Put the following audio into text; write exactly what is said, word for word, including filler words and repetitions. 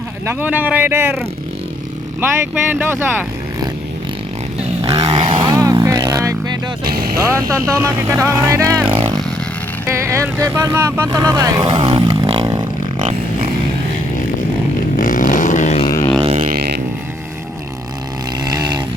Nangunang rider, Mike Mendoza. Okay, Mike Mendoza. Tonton Tomac ikaduhang rider. L J Palma ang pantulabay.